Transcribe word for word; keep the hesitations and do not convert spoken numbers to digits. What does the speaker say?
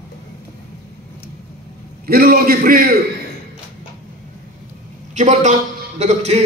Ngin long ki pri ki badak daga.